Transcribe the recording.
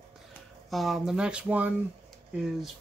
The next one is